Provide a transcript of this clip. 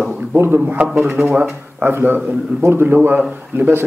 البرد المحبر اللي هو عارف البرد اللي هو لباس.